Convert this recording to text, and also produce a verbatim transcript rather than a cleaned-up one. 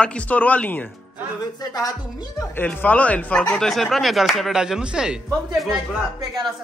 Que estourou a linha. Você tava dormindo? Ele falou, ele falou, contou isso aí pra mim. Agora se é verdade eu não sei. Vamos terminar de pegar nossa.